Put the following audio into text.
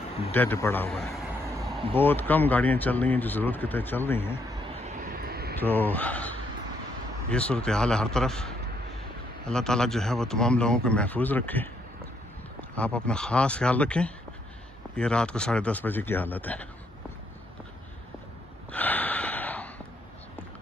Dead पड़ा हुआ है। बहुत कम गाड़ियाँ चल रही हैं, जो ज़रूरत के तहत चल रही हैं। तो ये सूरत हाल है हर तरफ। अल्लाह ताला जो है वो तमाम लोगों को महफूज रखे। आप अपना ख़ास ख्याल रखें। ये रात को 10:30 बजे की हालत है।